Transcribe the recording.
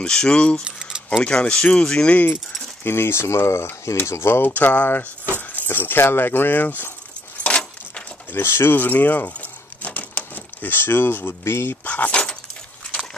The shoes, only kind of shoes he needs some Vogue tires and some Cadillac rims, and his shoes would be on. His shoes would be popping.